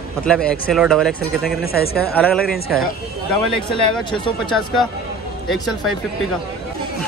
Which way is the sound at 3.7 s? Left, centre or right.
Centre.